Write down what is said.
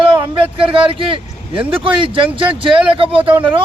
అంబేద్కర్ గారికి ఎందుకు ఈ జంక్షన్ చేయలేకపోతా ఉన్నారు?